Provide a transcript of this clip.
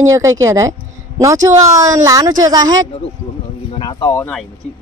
Như cây kia đấy. Nó chưa, lá nó chưa ra hết. Nó đủ hướng rồi, nhìn nó lá to này mà chịu.